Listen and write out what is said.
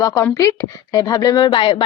Complete, তাই ভাবলাম এবার।